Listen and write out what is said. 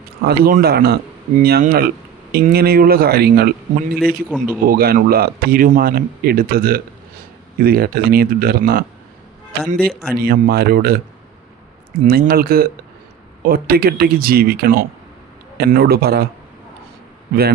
അതുകൊണ്ടാണ് ഞങ്ങൾ ഇങ്ങനെയുള്ള കാര്യങ്ങൾ മുന്നിലേക്ക് കൊണ്ടുപോകാനുള്ള തീരുമാനം എടുത്തത്. ഇത് കേട്ടതിനെ തുടർന്ന് തന്റെ അനിയന്മാരോട്, നിങ്ങൾക്ക് ഒറ്റയ്ക്കൊറ്റയ്ക്ക് ജീവിക്കണോ? എന്നോട് പറ.